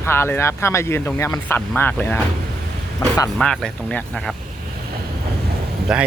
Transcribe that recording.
พานเลยนะครับ ถ้ามายืนตรงเนี้ยมันสั่นมากเลยนะครับ มันสั่นมากเลยตรงเนี้ยนะครับ ผมจะให้